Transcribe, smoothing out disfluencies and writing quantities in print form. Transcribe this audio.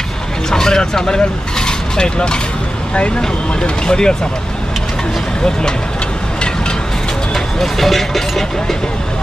सांबार घाल, सांबार घाल साईडला. साईडला मध्ये. मध्ये घाल सांबार. बस मध्ये. बस.